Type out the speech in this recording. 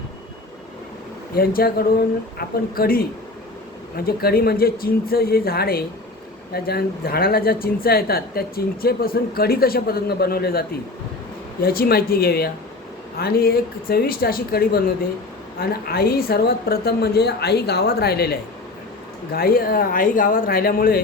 यांच्याकडून आपण कढी म्हणजे चिंच जे झाड आहे, त्या ज्या झाडाला ज्या चिंचा येतात त्या चिंचेपासून कढी कशा पद्धतीनं बनवली जाते याची माहिती घेऊया. आणि एक चविष्ट अशी कढी बनवते. आणि आई सर्वात प्रथम म्हणजे आई गावात राहिलेली आहे. आई गावात राहिल्यामुळे.